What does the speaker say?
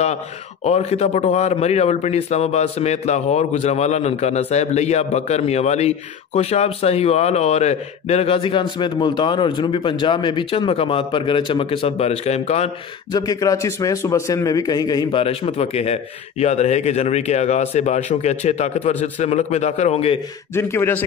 और खिता पोठोहार, मरी, रावलपिंडी, इस्लामाबाद समेत लाहौर, गुजरांवाला, ननकाना साहिब, लिया, भक्कर, मियांवाली, खुशाब, साहिवाल और डेरा गाजी खान समेत मुल्तान और जनूबी पंजाब में भी चंद मकामात पर गरज चमक के साथ बारिश का इम्कान, जबकि कराची समेत सूबा सिंध में भी कहीं कहीं बारिश मुतवक्के है। याद रहे कि जनवरी के आगाज़ से बारिशों के अच्छे ताकतवर सिलसिले मुल्क में दाखिल होंगे, जिनकी वजह से।